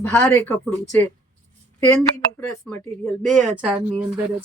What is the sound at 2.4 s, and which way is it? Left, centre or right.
Speech, centre.